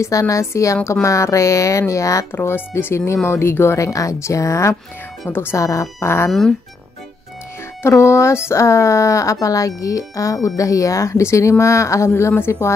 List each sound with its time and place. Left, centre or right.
0.0 s speech: left
2.3 s speech: left
3.8 s speech: left
5.3 s speech: left
5.6 s speech: left
5.9 s speech: left
7.8 s speech: left
12.2 s speech: left